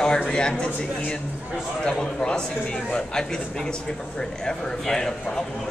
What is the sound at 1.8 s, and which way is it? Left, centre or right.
A man's voice, centre.